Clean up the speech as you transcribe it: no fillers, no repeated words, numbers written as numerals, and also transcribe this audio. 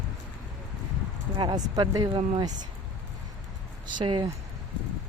Зараз подивимось, чи